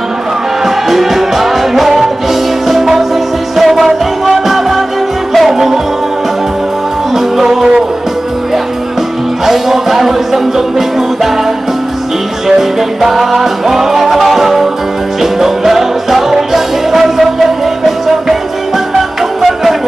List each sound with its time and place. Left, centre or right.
0.7 s music: centre
7.4 s music: right
9.5 s music: centre
12.4 s music: centre